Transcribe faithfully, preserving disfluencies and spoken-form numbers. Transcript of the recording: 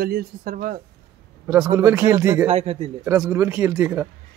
से सरवा रसगुल्लन खियल थी। खाए खातिर। रसगुल्लन खियल थी एकरा।